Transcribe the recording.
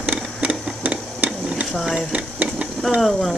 Maybe 5. Oh, well,